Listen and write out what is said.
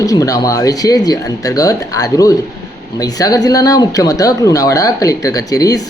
મનાવવામાં આવે છે, જે અંતર્ગત આજરોજ મહીસાગર જિલ્લાના મુખ્ય મથક લુણાવાડા કલેક્ટર કચેરી.